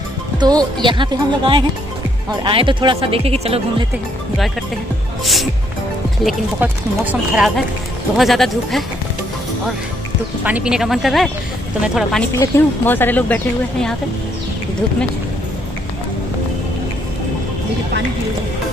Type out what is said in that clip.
तो यहाँ पे हम लोग आए हैं और आए तो थोड़ा सा देखे कि चलो घूम लेते हैं, एंजॉय करते हैं, लेकिन बहुत मौसम ख़राब है, बहुत ज़्यादा धूप है और धूप में पानी पीने का मन कर रहा है तो मैं थोड़ा पानी पी लेती हूँ। बहुत सारे लोग बैठे हुए हैं यहाँ पे धूप में। पानी पियो।